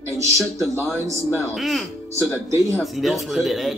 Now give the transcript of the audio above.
And shut the lions' mouths, so that they have not hurt me.